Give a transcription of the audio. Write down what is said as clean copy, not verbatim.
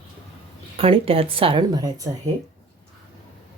आणि त्यात सारण भरायचं आहे.